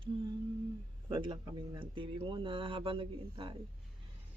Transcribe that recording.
Nood lang kami ng TV muna habang naghihintay.